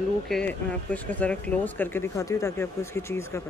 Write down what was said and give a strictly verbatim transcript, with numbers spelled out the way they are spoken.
के मैं आपको इसका ज़रा क्लोज़ करके दिखाती हूँ ताकि आपको इसकी चीज़ का पता।